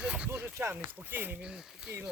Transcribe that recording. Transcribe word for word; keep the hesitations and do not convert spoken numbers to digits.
Дуже чемний, спокійний, він такий, ну.